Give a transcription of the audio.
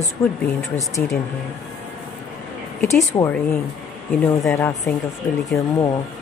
Would be interested in him. It is worrying, you know, that I think of Billy Gilmour.